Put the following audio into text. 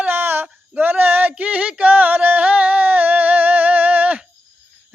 ঘরে কি করে?